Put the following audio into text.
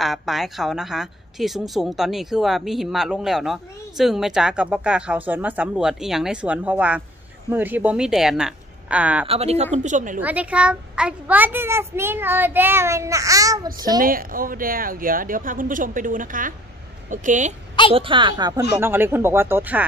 ปลายเขานะคะ ที่สูงๆ ตอนนี้คือว่ามีหิมะลงแล้วเนาะ ซึ่งแม่จ๋าก็บ่กล้าเข้าสวนมาสำรวจอีหยังในสวน เพราะว่ามื้อที่บ่มีแดดน่ะ เอาสวัสดีครับคุณผู้ชมหน่อยลูก สวัสดีครับ What is the snail over there and now? Snake over there. เดี๋ยวพาคุณผู้ชมไปดูนะคะ โอเค โต๊ะท่าค่ะ เพิ่นบอก น้องอเล็กเพิ่นบอกว่าโต๊ะท่า